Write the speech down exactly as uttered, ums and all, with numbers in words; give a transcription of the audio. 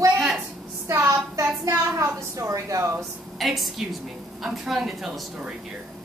Wait! Stop. That's not how the story goes. Excuse me. I'm trying to tell a story here.